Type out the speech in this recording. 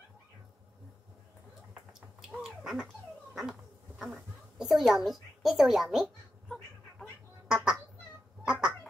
Mama, mama, mama. It's so yummy. It's so yummy. Papa, papa.